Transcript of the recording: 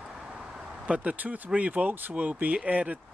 But the 2-3 volts will be added.